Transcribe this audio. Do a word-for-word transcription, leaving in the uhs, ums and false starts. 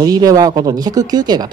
乗り入れはこのにひゃくきゅう系が。